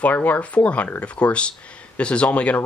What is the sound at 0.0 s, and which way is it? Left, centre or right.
Speech, left.